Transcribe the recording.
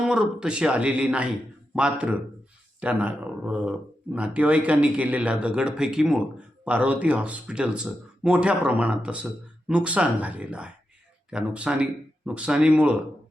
समोर तशी आलेली नाही. मात्र त्या नातेवाईकांनी केलेल्या दगडफेकीमुळं पार्वती हॉस्पिटलचं मोठ्या प्रमाणात असं नुकसान झालेलं आहे. त्या नुकसानीमुळं.